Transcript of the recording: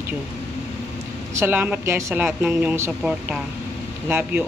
Salamat guys sa lahat ng inyong suporta. Love you.